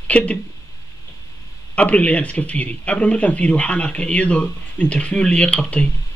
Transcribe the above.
Kadib April ayaan iska fiiriyey. April markaan fiiriyey, waxaan arkay iyadoo interview la ii qabtay.